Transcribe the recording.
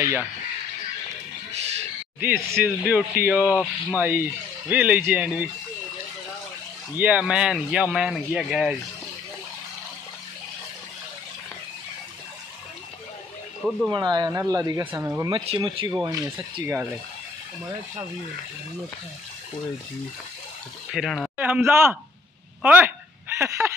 Yeah. This is beauty of my village and we, yeah man, yeah man, yeah guys. खुद बनाया ना, अल्लाह दी कसम है, कोई मच्छी मुच्छी कोई नहीं है, सच्ची गल है। बड़ा अच्छा व्यू है, व्यू अच्छा है। कोई जी फिरना। हमजा ओए।